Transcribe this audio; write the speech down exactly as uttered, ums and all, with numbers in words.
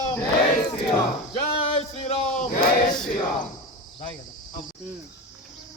Jai Sriram. Jai Sriram. Jai Sriram.